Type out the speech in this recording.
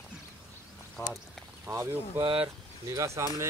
हाथ हाँ भी ऊपर, निगाह सामने।